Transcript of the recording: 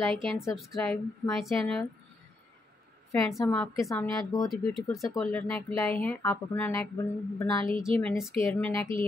Like and subscribe my channel. Friends, हम आपके सामने आज बहुत ही ब्यूटीफुल सा कॉलर नेक लाए हैं। आप अपना नेक बना लीजिए। मैंने स्क्वायर में नेक लिया।